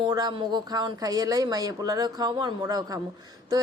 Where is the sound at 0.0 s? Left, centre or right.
Centre.